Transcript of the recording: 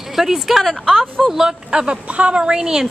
But he's got an awful look of a Pomeranian